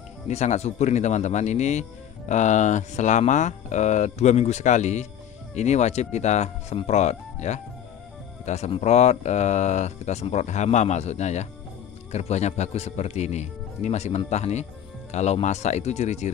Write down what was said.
Ini sangat subur nih teman-teman. Ini selama 2 minggu sekali ini wajib kita semprot ya. Kita semprot hama maksudnya ya, agar buahnya bagus seperti ini. Ini masih mentah nih. Kalau masak itu ciri-ciri.